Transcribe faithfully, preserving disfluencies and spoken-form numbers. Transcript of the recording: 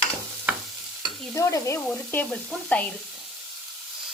இதோடவே ஒரு table spoon தயிர்.